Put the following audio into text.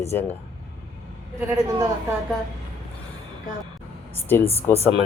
నిజంగా. స్టిల్స్ కోసం.